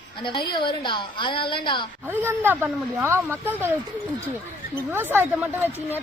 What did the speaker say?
அந்த நிறைய வரும்டா, அதனால தான்டா. அதுக்கு என்னடா பண்ண முடியும்? மக்கள் தொகை பெருகிடுச்சு. நீ விவசாயத்தை மட்டும் வச்சுக்கினே.